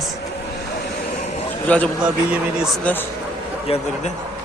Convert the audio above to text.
Güzelce bunlar bir yemeğini yesinler. Yerlerini.